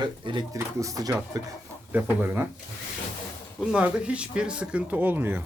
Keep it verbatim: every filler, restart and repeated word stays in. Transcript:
Elektrikli ısıtıcı attık depolarına. Bunlarda hiçbir sıkıntı olmuyor.